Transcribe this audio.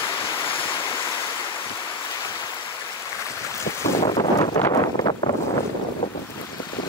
(no speech)